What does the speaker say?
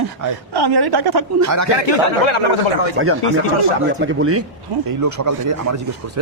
আমি আর এই টাকা থাকবো না। আয় রাখেন। কি হয়েছে? বলেন, আপনার কথা বলেন। ভাইজান, আমি আপনাকে বলি, এই লোক সকাল থেকে আমার জিজ্ঞেস করছে।